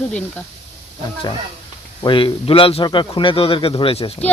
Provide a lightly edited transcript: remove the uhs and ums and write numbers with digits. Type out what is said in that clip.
দিনকা। আচ্ছা, ওই দুলাল সরকার খুনে তো ওদেরকে ধরেছে।